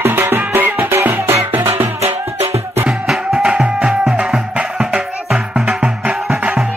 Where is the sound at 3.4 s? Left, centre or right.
Centre.